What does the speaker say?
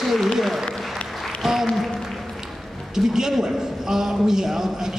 Here. To begin with, we have